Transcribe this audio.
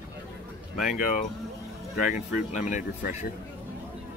Mango, dragon fruit lemonade refresher.